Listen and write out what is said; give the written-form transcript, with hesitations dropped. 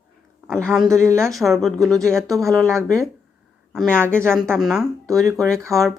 আলহামদুলিল্লাহ, শরবতগুলো যে এত ভালো লাগবে আমি আগে জানতাম না। তৈরি করে খাওয়ার।